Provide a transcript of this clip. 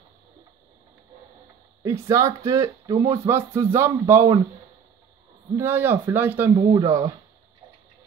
Ich sagte, du musst was zusammenbauen. Naja, vielleicht dein Bruder.